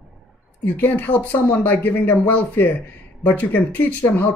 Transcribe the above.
You can't help someone by giving them welfare, but you can teach them how